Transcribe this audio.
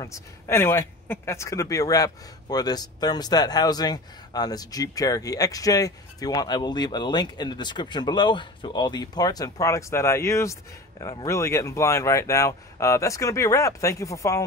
Anyway, that's going to be a wrap for this thermostat housing on this Jeep Cherokee XJ. If you want, I will leave a link in the description below to all the parts and products that I used. And I'm really getting blind right now. That's going to be a wrap. Thank you for following.